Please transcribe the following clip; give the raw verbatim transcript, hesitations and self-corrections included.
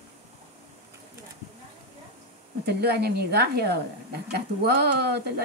Telurnya merah ya. Dah, dah tua telur.